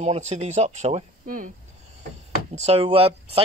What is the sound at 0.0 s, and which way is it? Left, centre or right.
Speech, right.